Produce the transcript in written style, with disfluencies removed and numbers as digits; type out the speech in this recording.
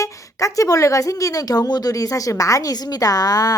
깍지벌레가 생기는 경우들이 사실 많이 있습니다.